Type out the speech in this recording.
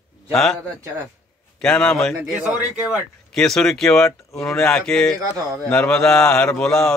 हाँ? क्या नाम है? केसोरी केवट। केसोरी केवट। उन्होंने आके नर्मदा हर बोला।